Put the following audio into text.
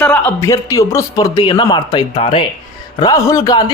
ಅಭ್ಯರ್ಥಿಯೊಬ್ಬರು ಸ್ಪರ್ಧೆಯನ್ನ ಮಾಡ್ತಾ ಇದ್ದಾರೆ. ರಾಹುಲ್ ಗಾಂಧಿ.